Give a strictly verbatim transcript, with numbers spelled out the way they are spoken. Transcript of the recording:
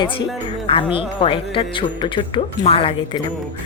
আমি কয়েকটা ছোট্ট ছোট্ট মালা গেঁথে নেব।